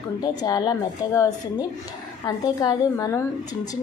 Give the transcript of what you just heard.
చాలా మెత్తగా వస్తుంది. అంతేకాదు మనం చిన్న చిన్న.